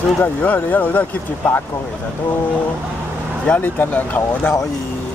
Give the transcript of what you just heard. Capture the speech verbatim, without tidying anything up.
照計，如果佢哋一路都係 keep 住八個，其實都而家呢緊兩球，我覺得可以。